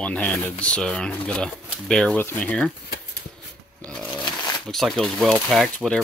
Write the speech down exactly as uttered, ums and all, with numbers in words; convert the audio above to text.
One-handed, so you gotta bear with me here. Uh, looks like it was well packed, whatever.